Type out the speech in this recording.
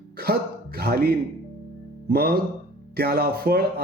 खत घालीन, मग त्याला फळ.